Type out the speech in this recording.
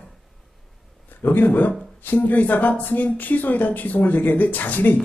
여기는 뭐예요? 신규 이사가 승인 취소에 대한 취소를 제기했는데 자신의